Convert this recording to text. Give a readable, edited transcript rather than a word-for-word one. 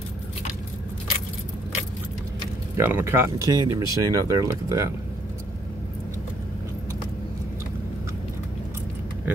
Got them a cotton candy machine up there. Look at that.